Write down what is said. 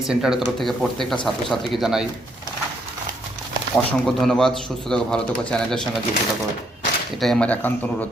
সেন্টারের তরফ থেকে প্রত্যেকটা ছাত্রছাত্রীকে জানাই অসংখ্য ধন্যবাদ। সুস্থ থাকো, ভালো থাকো, চ্যানেলের সঙ্গে যুক্ত থাকো, এটাই আমার একান্ত অনুরোধ।